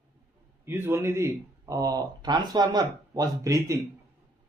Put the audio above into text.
Use only the transformer was breathing.